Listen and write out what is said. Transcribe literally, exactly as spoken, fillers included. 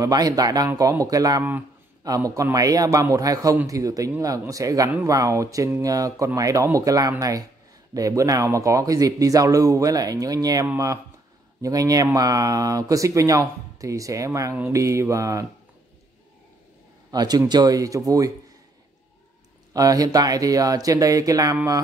Bãi hiện tại đang có một cái lam, à, một con máy ba một hai không thì dự tính là cũng sẽ gắn vào trên con máy đó một cái lam này, để bữa nào mà có cái dịp đi giao lưu với lại những anh em những anh em mà cơ xích với nhau thì sẽ mang đi và à, trưng chơi cho vui. À, hiện tại thì à, trên đây cái lam.